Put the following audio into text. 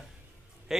Hey.